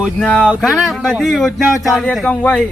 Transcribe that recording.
યોજના આવતી. ઘણા બધી યોજનાઓ ચાલુ થઈ. કાર્યક્રમ હોય.